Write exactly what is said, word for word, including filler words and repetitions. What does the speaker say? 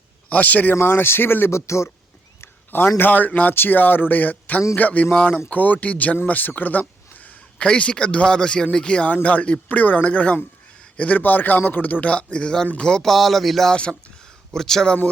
ஆச்சரியமான ஸ்ரீவில்லிபுத்தூர் ஆண்டாள் நாச்சியாருடைய தங்க விமானம், கோட்டி ஜன்ம சுகிருதம். கைசிக துவாதசி அன்னைக்கு ஆண்டாள் இப்படி ஒரு அனுகிரகம் எதிர்பார்க்காம கொடுத்துட்டா. இதுதான் கோபால விலாசம். உற்சவ.